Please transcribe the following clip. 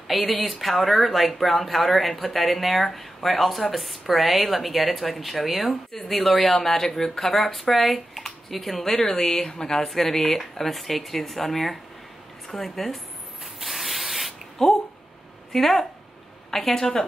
I either use powder, like brown powder, and put that in there, or I also have a spray. Let me get it so I can show you. This is the L'Oreal Magic Root Cover Up Spray. So you can literally, oh my God, this is gonna be a mistake to do this on a mirror. Just go like this. Oh, see that? I can't tell if that